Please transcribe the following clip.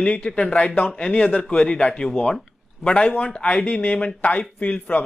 Delete it and write down any other query that you want. But I want ID, name and type field from